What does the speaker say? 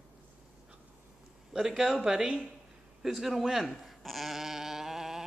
Let it go, buddy. Who's gonna win?